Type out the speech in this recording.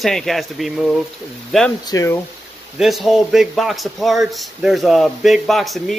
Tank has to be moved. Them two. This whole big box of parts. There's a big box of meat.